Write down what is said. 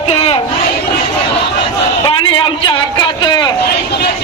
पाणी आमच्या हक्काचं.